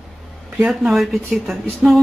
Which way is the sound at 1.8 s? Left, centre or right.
Centre.